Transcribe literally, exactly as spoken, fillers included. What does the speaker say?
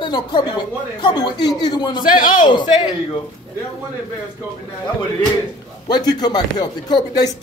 They know Kobe would, Kobe would eat either one of them. Say oh, say There you go. They don't want to embarrass Kobe now. That's what it is. Wait till he come back healthy. Kobe, they.